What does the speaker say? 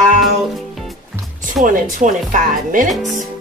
About 20-25 minutes.